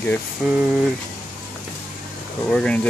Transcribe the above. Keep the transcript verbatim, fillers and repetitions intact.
Get food. But we're gonna do.